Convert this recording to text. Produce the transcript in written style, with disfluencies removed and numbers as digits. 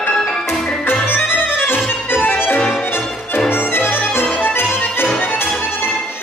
(no speech)